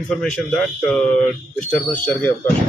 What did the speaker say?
Information that disturbance జరిగే అవకాశం.